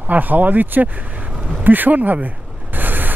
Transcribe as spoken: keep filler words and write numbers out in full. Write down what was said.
আর হাওয়া দিচ্ছে ভীষণভাবে।